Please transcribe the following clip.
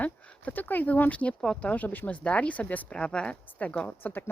To tylko i wyłącznie po to, żebyśmy zdali sobie sprawę z tego, co tak